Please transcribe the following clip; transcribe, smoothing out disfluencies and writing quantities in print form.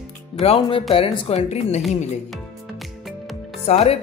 Ground में parents को entry नहीं मिलेगी। सारे।